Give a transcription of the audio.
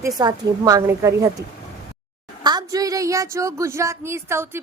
સાથે માંગણી કરી હતી. આપ જોઈ રહ્યા છો ગુજરાતની સૌથી